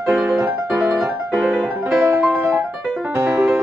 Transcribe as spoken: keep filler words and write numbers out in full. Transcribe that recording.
(no speech)